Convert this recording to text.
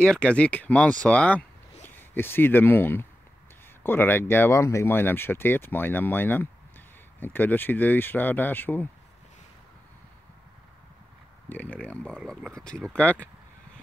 Érkezik Mansoa és See the Moon. Kora reggel van, még majdnem sötét, majdnem-majdnem. Ködös idő is ráadásul. Gyönyörűen ballagnak a cilukák.